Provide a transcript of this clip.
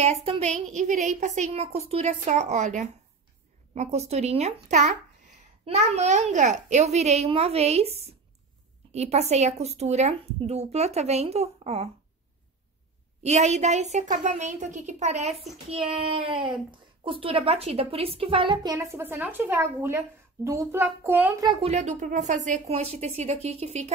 Também e virei e passei uma costura só, olha. Uma costurinha, tá? Na manga, eu virei uma vez e passei a costura dupla, tá vendo? Ó. E aí, dá esse acabamento aqui que parece que é costura batida. Por isso que vale a pena, se você não tiver agulha dupla, compre agulha dupla pra fazer com este tecido aqui, que fica